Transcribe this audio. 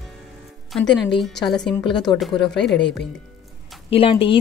అంతేనండి, చాలా సింపుల్గా తోటకూర ఫ్రై రెడీ అయిపోయింది. ఇలాంటి